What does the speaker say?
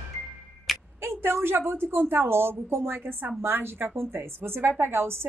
Então já vou te contar logo como é que essa mágica acontece. Você vai pegar o seu